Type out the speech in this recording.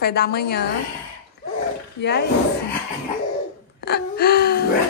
Café da manhã. E é isso.